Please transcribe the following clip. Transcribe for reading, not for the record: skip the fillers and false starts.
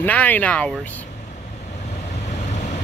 9 hours.